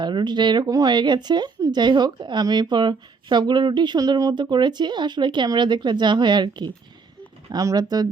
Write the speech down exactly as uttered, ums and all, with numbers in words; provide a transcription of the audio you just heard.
রুটিটা এরকম হয়ে গেছে। যাই হোক, আমি সবগুলো রুটি সুন্দর মতো করেছি। আসলে ক্যামেরা দেখলে যা হয় আর কি, আমরা তো।